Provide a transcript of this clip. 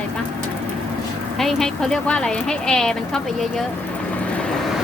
ปะ ให้เขาเรียกว่าอะไรให้แอร์มันเข้าไปเยอะๆ